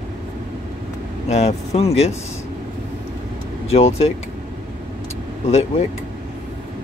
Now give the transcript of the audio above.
Fungus, Joltik, Litwick,